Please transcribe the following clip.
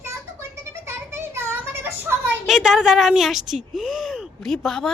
এই দাঁড়া দাঁড়া, আমি আসছি। ওরে বাবা।